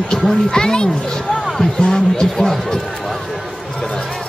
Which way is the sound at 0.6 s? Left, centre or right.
Centre.